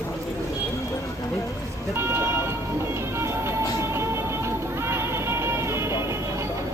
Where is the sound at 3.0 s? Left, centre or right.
Right.